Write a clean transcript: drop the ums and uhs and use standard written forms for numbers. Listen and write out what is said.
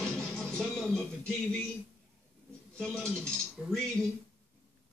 Some of them are for TV, some of them for reading.